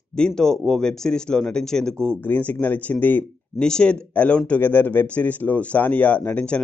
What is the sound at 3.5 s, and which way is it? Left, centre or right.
Speech, centre.